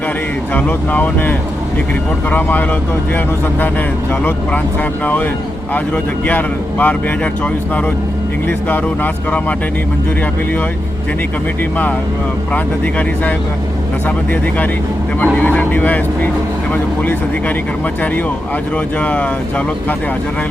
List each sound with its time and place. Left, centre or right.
0.5 s speech: left
4.2 s speech: left
12.5 s speech: centre
15.4 s speech: left
18.9 s speech: left